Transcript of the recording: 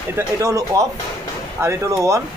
এটা হলো অফ আর এটা হলো অন।